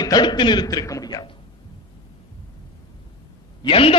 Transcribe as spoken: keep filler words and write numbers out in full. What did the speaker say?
தடுத்து நிறுத்திருக்க முடியாது. எந்த